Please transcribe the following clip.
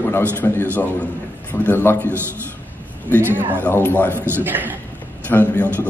When I was 20 years old, and probably the luckiest meeting of my whole life, because it turned me onto the